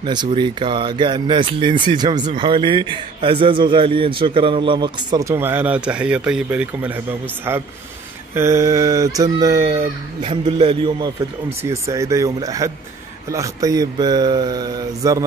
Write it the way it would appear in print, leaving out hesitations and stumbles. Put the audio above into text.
ناس وريكا، كاع الناس اللي نسيتهم سمحوا لي، عزاز وغاليين، شكرا والله ما قصرتوا معنا. تحية طيبة لكم الأحباب والصحاب. الحمد لله اليوم في الامسيه السعيدة يوم الأحد، الأخ طيب زارنا.